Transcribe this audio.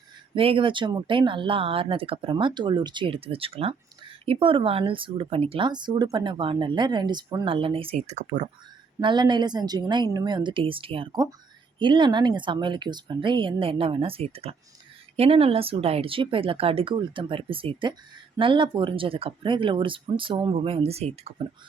வேக வச்ச முட்டை நல்லா ஆறுனதுக்கப்புறமா தோல் உரித்து எடுத்து வச்சுக்கலாம். இப்போ ஒரு வாணல் சூடு பண்ணிக்கலாம். சூடு பண்ண வாணலில் 2 ஸ்பூன் நல்லெண்ணெய் சேர்த்துக்க போகிறோம். நல்லெண்ணெயில் செஞ்சிங்கன்னா இன்னுமே வந்து டேஸ்டியாக இருக்கும். இல்லைன்னா நீங்கள் சமையலுக்கு யூஸ் பண்ணுற எந்த எண்ணெய் வேணால் சேர்த்துக்கலாம். எண்ணெய் நல்லா சூடாயிடுச்சு. இப்போ இதில் கடுகு, உளுத்தம் பருப்பு சேர்த்து நல்லா பொரிஞ்சதுக்கப்புறம் இதில் 1 ஸ்பூன் சோம்புமே வந்து சேர்த்துக்க போகிறோம்.